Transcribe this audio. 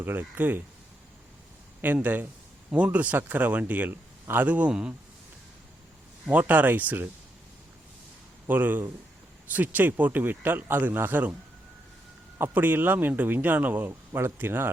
அவர்களுக்கு இந்த 3 சக்கர வண்டிகள், அதுவும் மோட்டாரைஸ்டு, ஒரு சுவிட்சை போட்டுவிட்டால் அது நகரும். அப்படியெல்லாம் இன்று விஞ்ஞான வளத்தினால்.